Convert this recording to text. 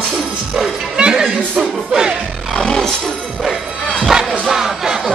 Super straight, nigga, you super fake. I move stupid fake, like a linebacker.